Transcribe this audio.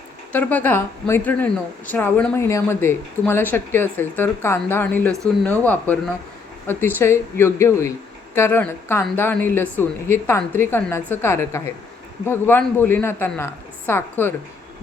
तर बघा मैत्रिणींनो, श्रावण महिन्यामध्ये तुम्हाला शक्य असेल तर कांदा आणि लसूण न वापरणं अतिशय योग्य होईल, कारण कांदा आणि लसूण हे तांत्रिक अन्नाचं कारक आहे. भगवान भोलेनाथांना साखर.